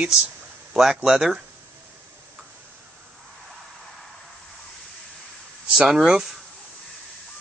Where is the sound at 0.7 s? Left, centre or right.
Centre.